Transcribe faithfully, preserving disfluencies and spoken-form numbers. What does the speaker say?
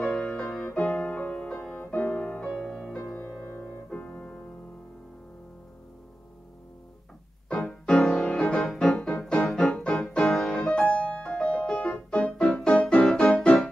(no speech)